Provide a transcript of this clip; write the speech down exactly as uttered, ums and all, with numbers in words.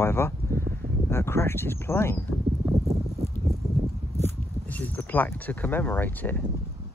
Uh, crashed his plane. This is the plaque to commemorate it.